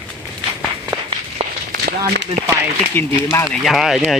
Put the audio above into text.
หญ้านี่เป็นไฟที่กินดีมากเลยหญ้า ใช่เนี่ย